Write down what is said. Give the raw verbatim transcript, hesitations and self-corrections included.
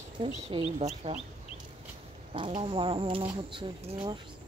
সেই বাসা তালা মারা মনে হচ্ছে ভিউয়ার্স।